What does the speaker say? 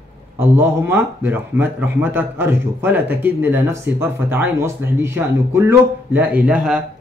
اللهم برحمتك أرجو، فلا تكلني لنفسي طرفة عين، وأصلح لي شأني كله، لا إله.